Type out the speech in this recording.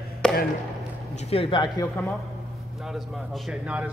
And did you feel your back heel come up? Not as much. Okay, not as